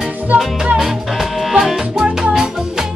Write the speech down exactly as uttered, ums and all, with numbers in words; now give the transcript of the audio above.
So bad, but it's worth all the